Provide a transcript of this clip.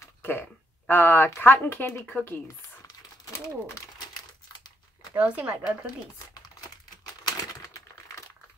Okay. Cotton candy cookies. Ooh. Those seem like good cookies.